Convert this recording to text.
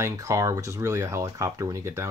Car, which is really a helicopter when you get down.